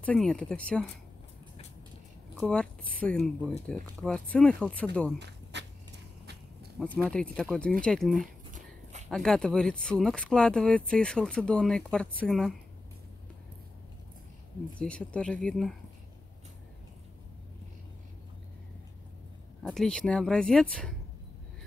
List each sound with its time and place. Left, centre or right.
0.0 s speech: centre
2.3 s speech: centre
5.2 s a sound: right
6.8 s speech: centre
8.2 s a sound: right
9.1 s speech: centre
14.8 s speech: centre
19.6 s speech: centre